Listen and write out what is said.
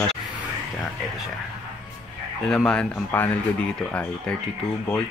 Kaya ito siya. Ito naman, ang panel ko dito ay 32 volts.